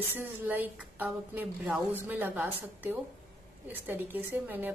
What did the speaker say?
This is like आप अपने browse में लगा सकते हो इस तरीके से। मैंने।